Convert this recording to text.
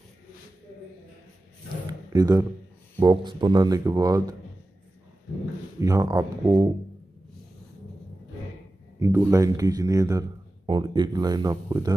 इधर बॉक्स बनाने के बाद यहाँ आपको दो लाइन खींचनी है इधर और एक लाइन आपको इधर।